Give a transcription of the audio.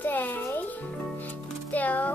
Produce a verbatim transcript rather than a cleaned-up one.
Stay still.